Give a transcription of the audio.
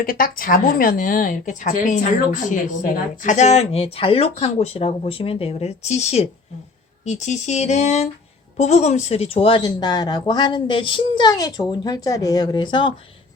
이렇게 딱 잡으면은 이렇게 잡혀 있는 곳이 있어요. 가장 잘록한 곳이라고 보시면 돼요. 그래서 지실. 이 지실은 부부금술이 좋아진다라고 하는데 신장에 좋은 혈자리예요. 그래서